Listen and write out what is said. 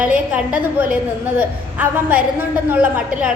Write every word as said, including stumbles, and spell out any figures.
കണ്ടതുപോലെ നിന്നത്. അവൻ വരുന്നുണ്ടെന്നുള്ള മട്ടിലാണ്.